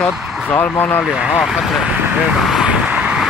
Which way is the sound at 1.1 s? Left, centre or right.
Right.